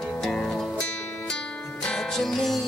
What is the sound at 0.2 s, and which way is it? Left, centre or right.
Music, centre.